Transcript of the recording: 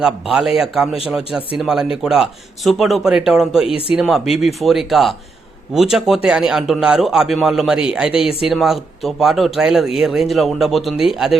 బాలయ్య కాంబినేషన్లో వచ్చిన సినిమాలన్నీ కూడా super duper hit అవడంతో ఈ సినిమా BB4 ఇక ఊచకోతే అని అంటున్నారు అభిమానులు. మరి అయితే ఈ సినిమాతో పాటు ట్రైలర్ ఏ రేంజ్ లో ఉండబోతుంది, అదే.